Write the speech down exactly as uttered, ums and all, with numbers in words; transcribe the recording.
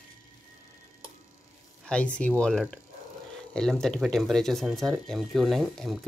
High C O alert. L M thirty five temperature sensor, M Q nine, M Q.